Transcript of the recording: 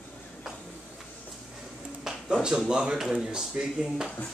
Don't you love it when you're speaking?